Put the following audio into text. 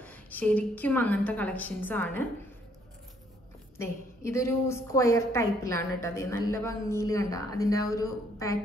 ശരിക്കും അങ്ങനത്തെ കളക്ഷൻസ് ആണ്. ദേ ഇതൊരു സ്ക്വയർ ടൈപ്പിലാണ് കേട്ടോ. അതേ നല്ല ഭംഗിയിൽ കണ്ട അതിന്റെ ആ ഒരു പാറ്റേൺ.